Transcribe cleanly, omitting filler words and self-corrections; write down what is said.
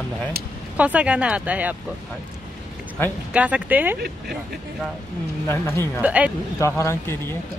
है। कौन सा गाना आता है आपको? है। गा सकते हैं? नहीं, उदाहरण के लिए।